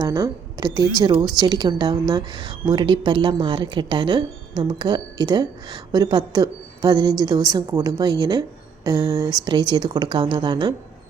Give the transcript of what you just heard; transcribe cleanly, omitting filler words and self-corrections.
പ്രത്യേകിച്ച് റോസ് ചെടിക്കുണ്ടാവുന്ന മുരടിപ്പെല്ലാം മാറിക്കിട്ടാൻ നമുക്ക് ഇത് ഒരു 10-15 ദിവസം കൂടുമ്പോൾ ഇങ്ങനെ സ്പ്രേ ചെയ്ത് കൊടുക്കാവുന്നതാണ്.